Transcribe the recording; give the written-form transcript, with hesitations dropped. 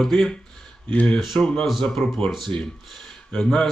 Води. І що в нас за пропорції? На